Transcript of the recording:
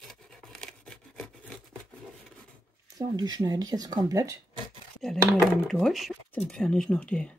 So, und die schneide ich jetzt komplett der Länge lang durch. Jetzt entferne ich noch die